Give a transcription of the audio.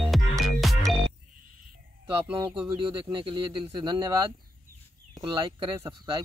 तो आप लोगों को वीडियो देखने के लिए दिल से धन्यवाद। को लाइक करें, सब्सक्राइब।